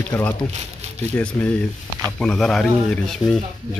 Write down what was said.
करवाता हूँ, ठीक है। इसमें ये आपको नज़र आ रही है ये रेशमी जो।